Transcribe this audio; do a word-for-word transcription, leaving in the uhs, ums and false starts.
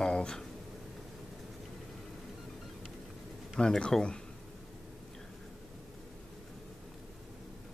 Of. Kinda cool.